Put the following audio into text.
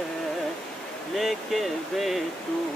लेके बेटों।